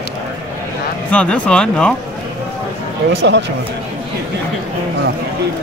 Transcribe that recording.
It's not this one, no? Wait, what's the Hachi one? Oh.